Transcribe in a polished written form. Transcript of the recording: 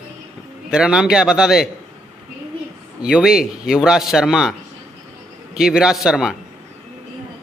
तेरा नाम क्या है बता दे। युवी, युवराज शर्मा की विराज शर्मा?